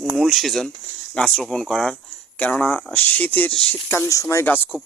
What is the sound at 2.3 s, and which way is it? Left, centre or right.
Speech, centre.